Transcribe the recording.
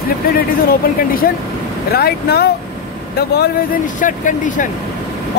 Lifted, it is in open condition. Right now the valve is in shut condition.